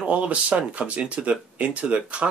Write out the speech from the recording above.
All of a sudden comes into the